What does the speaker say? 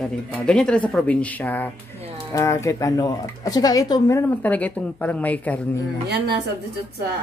Diba? Ganyan talaga sa probinsya. Yeah. Kahit ano. At saka ito, meron naman talaga itong parang may karne na. Yan na substitute sa.